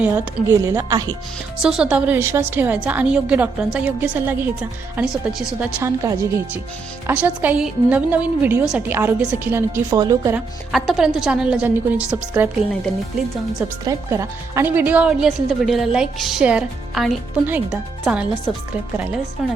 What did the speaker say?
मिळत गेलेलं आहे. सो स्वतःवर विश्वास ठेवायचा आणि योग्य डॉक्टरांचा योग्य सल्ला घ्यायचा आणि स्वतःची सुद्धा छान काळजी घ्यायची. अशाच काही नवीन नवीन व्हिडिओसाठी आरोग्य सखीला नक्की फॉलो करा. आत्तापर्यंत चॅनलला ज्यांनी कोणी सबस्क्राईब केलं नाही त्यांनी प्लीज जाऊन सबस्क्राईब करा आणि व्हिडिओ आवडली असेल तर व्हिडिओला लाईक, शेअर आणि पुन्हा एकदा चॅनलला सबस्क्राईब करायला विसरू नका.